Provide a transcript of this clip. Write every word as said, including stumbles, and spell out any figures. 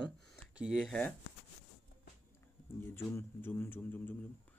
कि ये है, ये zoom zoom zoom zoom zoom zoom.